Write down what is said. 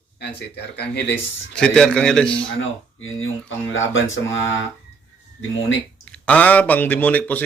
Yan, City Arcangeles. City Ayun Arcangeles. Yung, ano, yun yung panglaban sa mga demonic. Ah, pang demonic.